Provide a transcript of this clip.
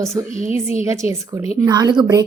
కోసం ఈజీగా చేసుకునే 4 బ్రేక్.